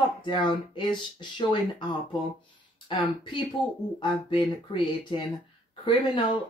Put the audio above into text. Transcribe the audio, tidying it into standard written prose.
Lockdown is showing up people who have been creating criminal.